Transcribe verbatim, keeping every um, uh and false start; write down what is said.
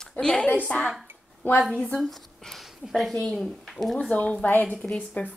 E Eu quero é isso. deixar um aviso pra quem usa ou vai adquirir esse perfume.